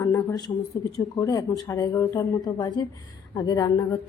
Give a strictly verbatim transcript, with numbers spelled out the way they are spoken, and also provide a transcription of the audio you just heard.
রান্নাঘরে সমস্ত কিছু করে এখন সাড়ে এগারোটার মতো বাজে। আগে রান্নাঘর।